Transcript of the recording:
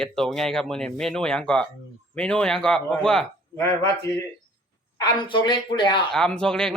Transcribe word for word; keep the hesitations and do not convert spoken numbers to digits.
เป็ดโตไงครับมื้อนี้เมนูหยังก็เมนูหยังก็พ่อครัว ไงว่าที่ อำทรงเล็กผู้แล้ว อำซกเล็ก.